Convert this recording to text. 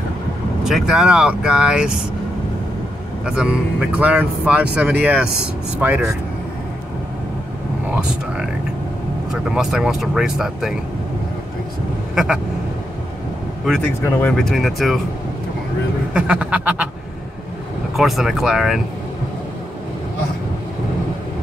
Check that out, guys. That's a McLaren 570S Spider. Mustang. Looks like the Mustang wants to race that thing. I don't think so. Who do you think's gonna win between the two? Come on, really? Of course the McLaren.